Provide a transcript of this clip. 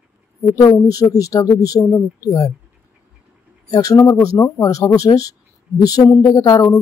উত্তর 1900 খ্রিস্টাব্দে বিরসা মুন্ডার মুক্তি হয়। 100 নম্বর প্রশ্ন সর্বশেষ, বিরসা মুন্ডাকে তার